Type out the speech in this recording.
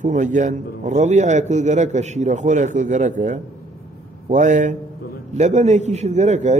فومە گیان ڕەڵیعێکت گەرەکە، شیرەخۆرێکت گەرەکە، وایە لەبەنێکیشت گەرەکە.